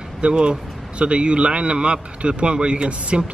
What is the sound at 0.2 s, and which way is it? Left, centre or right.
Speech, right.